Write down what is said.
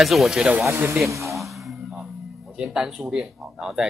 但是我觉得我要先练好啊，我先单数练好，然后再。